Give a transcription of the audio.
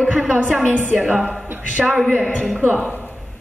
看到下面写了12月停课。